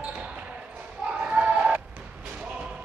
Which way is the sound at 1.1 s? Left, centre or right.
Centre.